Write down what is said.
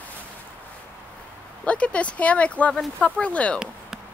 Look at this hammock-loving pupperloo.